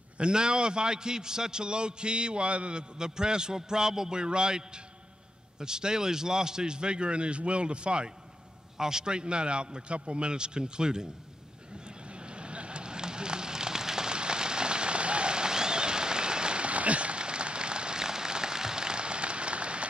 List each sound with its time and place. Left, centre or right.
0.2 s a man's voice: right
8.7 s a man's voice: centre
9.1 s a man's voice: right
12.1 s fire: right